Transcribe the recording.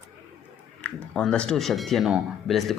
ಒಂದಷ್ಟು ಶಕ್ತಿಯನ್ನು ಬೆಳೆಸಲಿಕ್ಕೆ.